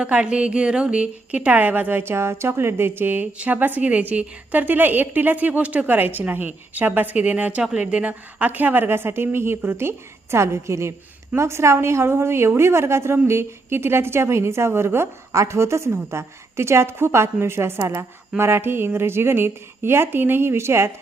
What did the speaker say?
काढली, गिरवली की टाळ्या वाजवायच्या, चॉकलेट द्यायचे, शाबासकी द्यायची. तर तिला एकटीलाच ही गोष्ट करायची नाही. शाबासकी देणं, चॉकलेट देणं, अख्ख्या वर्गासाठी मी ही कृती चालू केली. मग श्रावणी हळूहळू एवढी वर्गात रमली की तिला तिच्या बहिणीचा वर्ग आठवतच नव्हता. तिच्यात खूप आत्मविश्वास आला. मराठी, इंग्रजी, गणित या तीनही विषयात.